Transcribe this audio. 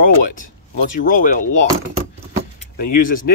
Roll it. Once you roll it, it'll lock. Then use this